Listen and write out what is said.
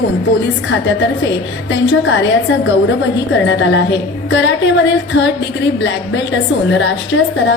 Police खात्यातर्फे त्यांच्या कार्याचा गौरवही करण्यात आला आहे. कराटेमधील third degree black belt असून राष्ट्रीय स्तरावर.